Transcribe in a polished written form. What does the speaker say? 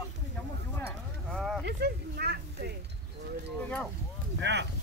This is not safe. Yeah.